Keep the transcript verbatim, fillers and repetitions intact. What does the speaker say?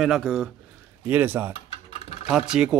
那个爷爷啥，他接过。